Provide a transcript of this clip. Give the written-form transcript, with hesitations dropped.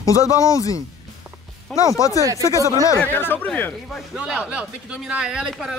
Uns dois balãozinhos. Não, pode ser. Você quer ser o primeiro? Eu quero ser o primeiro. Não, Léo, tem que dominar ela e parar.